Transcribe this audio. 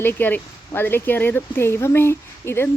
അതിൽ കയറിയത് ദൈവമേ, ഇതെന്ത്?